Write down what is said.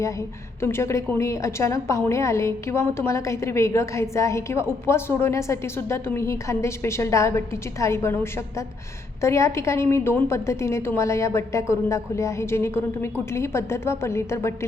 आहे. तुमच्याकडे कोणी अचानक पाहुणे आले किंवा मग तुम्हाला काहीतरी वेगळं खायचं आहे किंवा उपवास सोडवण्यासाठी सुद्धा तुम्ही ही खानदेश स्पेशल डाळ बट्टीची थाळी बनवू शकतात. तर या ठिकाणी मी दोन पद्धतीने तुम्हाला या बट्ट्या करून दाखवल्या आहे, जेणेकरून तुम्ही कुठलीही पद्धत वापरली तर बट्टी.